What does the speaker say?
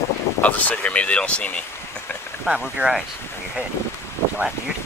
I'll just sit here. Maybe they don't see me. Come on, move your eyes or your head. Come on, dude.